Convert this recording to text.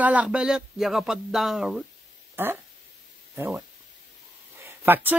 À l'arbalète, il n'y aura pas de danger. Hein? Hein, ouais. Fait que tu sais,